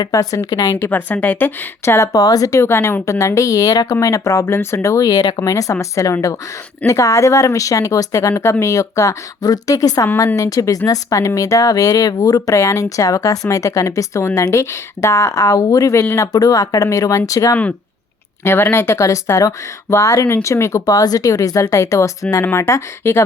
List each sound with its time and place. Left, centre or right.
0.0 s speech: left
0.9 s speech: left
1.8 s speech: left
2.1 s speech: left
17.5 s speech: left
20.8 s speech: left